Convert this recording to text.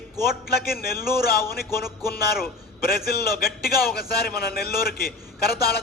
కోట్లకి నెల్లూరు ఆవుని కొనుక్కున్నారు బ్రెజిల్లో. గట్టిగా ఒకసారి మన నెల్లూరుకి కరతాళ.